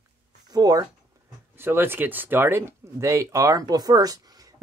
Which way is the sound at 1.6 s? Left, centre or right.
Right.